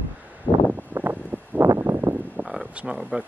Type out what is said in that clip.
Ja, det var snarare bara.